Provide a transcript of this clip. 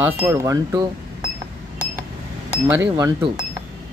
Password 12 మరి 12.